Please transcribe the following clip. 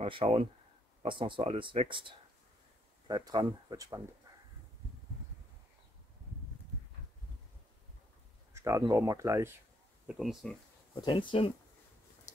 Mal schauen, was noch so alles wächst. Bleibt dran, wird spannend. Starten wir auch mal gleich mit unseren Hortensien.